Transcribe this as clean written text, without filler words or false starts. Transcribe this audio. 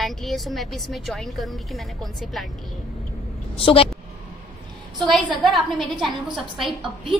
लिए, सो मैं भी इसमें ज्वाइन करूंगी कि मैंने कौन से प्लांट लिए। सो गाइज अगर आपने मेरे चैनल को सब्सक्राइब अभी